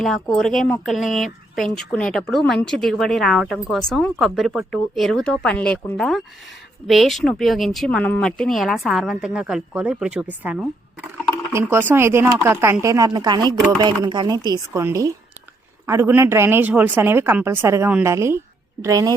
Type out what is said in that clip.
ఇలా కూరగాయ మొక్కల్ని పెంచుకునేటప్పుడు మంచి దిగుబడి రావటం కోసం కొబ్బరి పొట్టు ఎరువుతో పని లేకుండా వేస్ట్ను ఉపయోగించి మనం మట్టిని ఎలా సారవంతంగా కలుపుకోవాలో ఇప్పుడు చూపిస్తాను. దీనికోసం ఏదైనా ఒక కంటైనర్ని కానీ గ్రో బ్యాగ్ని కానీ తీసుకోండి. అడుగున డ్రైనేజ్ హోల్స్ అనేవి కంపల్సరీగా ఉండాలి. డ్రైనేజ్.